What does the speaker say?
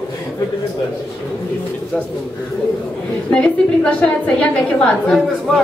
На весы приглашается Яга Киладзе.